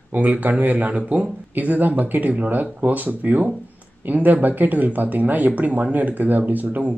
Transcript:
உங்களுக்கு கன்வேயரில் அனுப்பும். இதுதான் பக்கெட் வீலோட க்ளோஸ்அப் வியூ. இந்த பக்கெட் வீல் பார்த்தீங்கன்னா எப்படி மண் எடுக்குது அப்படின்னு சொல்லிட்டு உங்களுக்கு.